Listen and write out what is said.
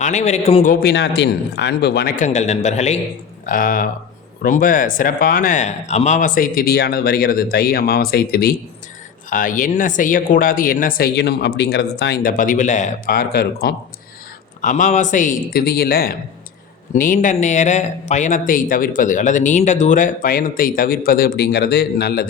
அனைவருக்கும் கோபிநாத்தின் அன்பு வணக்கங்கள் நண்பர்களே. ரொம்ப சிறப்பான அமாவாசை திதியானது வருகிறது, தை அமாவாசை திதி. என்ன செய்யக்கூடாது, என்ன செய்யணும் அப்படிங்கிறது தான் இந்த பதிவில் பார்க்க இருக்கோம். அமாவாசை திதியில் நீண்ட நேர பயணத்தை தவிர்ப்பது அல்லது நீண்ட தூர பயணத்தை தவிர்ப்பது அப்படிங்கிறது நல்லது.